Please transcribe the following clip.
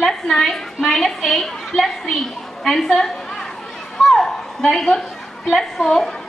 Plus 9 minus 8 plus 3. Answer? 4. Very good. Plus 4.